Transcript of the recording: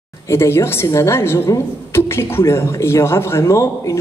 Et d'ailleurs, ces nanas, elles auront toutes les couleurs. Et il y aura vraiment une